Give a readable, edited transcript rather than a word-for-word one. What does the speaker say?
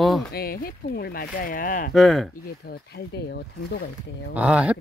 예, 해풍을 맞아야 네. 이게 더 달대요. 당도가 있대요. 아,